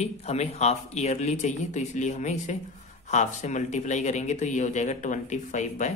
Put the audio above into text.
हमें half yearly चाहिए तो इसलिए हमें इसे हाफ से मल्टीप्लाई करेंगे तो ये हो जाएगा 25 बाय।